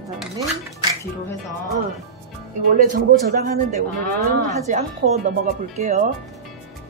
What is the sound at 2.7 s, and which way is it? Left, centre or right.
Speech, right.